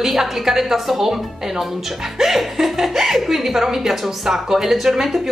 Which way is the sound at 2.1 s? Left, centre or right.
Centre.